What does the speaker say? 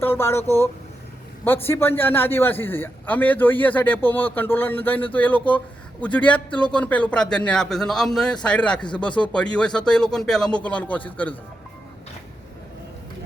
બાળકો બક્ષીપંચ અને આદિવાસી છે. અમે જોઈએ છે ડેપોમાં કંટ્રોલરને જઈને તો એ લોકો ઉજળિયાત લોકોને પહેલું પ્રાધાન્ય આપે છે અને અમને સાઈડ રાખે છે. બસો પડી હોય છે તો એ લોકોને પહેલાં મોકલવાની કોશિશ કરે છે.